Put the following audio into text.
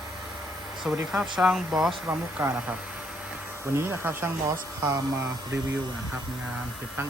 สวัสดีครับช่างบอสลำลูกกานะครับ วันนี้นะครับช่างบอสพามารีวิวนะครับ งานติดตั้ง